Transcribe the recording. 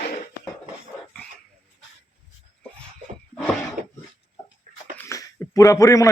Pura puri mone.